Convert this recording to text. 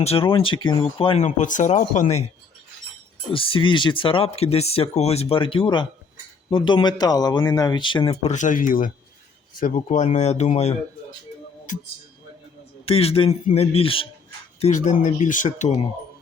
Лонжерончик, він буквально поцарапаний. Свіжі царапки, десь з якогось бордюра. Ну, до метала, вони навіть ще не поржавіли. Це буквально, я думаю, тиждень не більше тому.